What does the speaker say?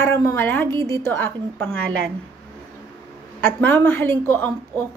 Para mamalagi dito aking pangalan. At mamahalin ko ang pook.